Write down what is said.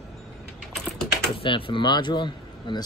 The fan from the module on this.